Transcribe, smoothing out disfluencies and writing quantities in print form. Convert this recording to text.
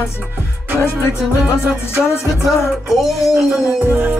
Ich blick zurück, was hat sich alles getan? Oh!